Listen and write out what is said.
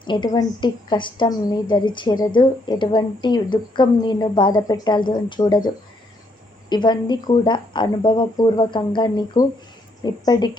ఎటువంటి కష్టం నీ దరి చేరదు. ఎటువంటి దుఃఖం నిన్ను బాధ పెట్టాలని చూడదు. ఇవన్నీ కూడా అనుభవపూర్వకంగా నీకు ఇప్పటికీ.